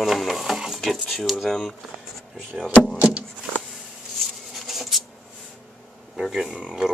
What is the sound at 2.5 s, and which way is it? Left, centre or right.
Speech, centre.